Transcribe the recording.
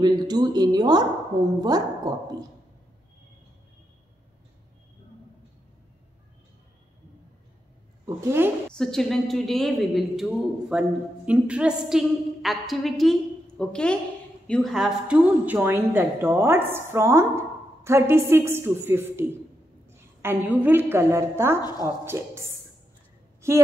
Will do in your homework copy. Okay, so children, today we will do one interesting activity. Okay, you have to join the dots from 36 to 50 and you will color the objects. Here.